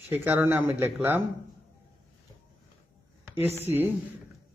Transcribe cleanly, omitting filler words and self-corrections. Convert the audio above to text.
সে কারণে আমি লিখলাম এসি।